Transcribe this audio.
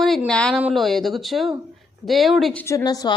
జ్ఞానములో ఎదుగుచు దేవుడిచ్చుచున్న.